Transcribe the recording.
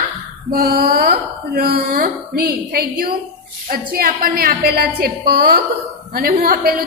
વ ર ણી થઈ ગયું. પછી આપણને આપેલા છે પગ અને હું આપેલું.